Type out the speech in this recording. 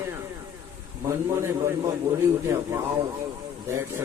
મનમાં ને મનમાં બોલી ઉઠ્યા, "વાવ, that's